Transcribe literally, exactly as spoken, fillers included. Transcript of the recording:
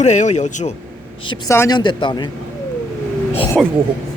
그래요, 여주. 십사 년 됐다네. 어이구.